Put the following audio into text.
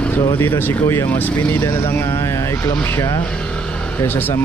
So dito si Kuya, mas pinili na lang i-clamp siya kaysa sa